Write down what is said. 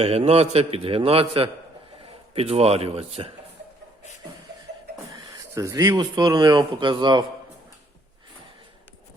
Вигинатися, підгинатися, підварюватися. Це з ліву сторону я вам показав.